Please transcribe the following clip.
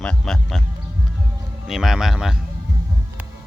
มา มา มา นี่มา มา มา